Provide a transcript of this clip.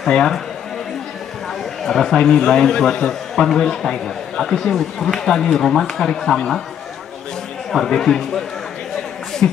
तयार. Rasayani Lions versus Panvel tiger. अतिशय उत्कृष्ट आणि रोमांचकारक सामना स्पर्धेतील.